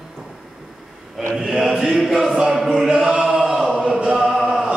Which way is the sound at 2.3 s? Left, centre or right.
Centre.